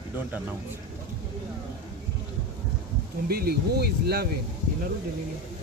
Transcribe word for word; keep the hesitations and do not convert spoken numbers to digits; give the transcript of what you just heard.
We don't announce. Tumbili, who is loving? Inarudi lini?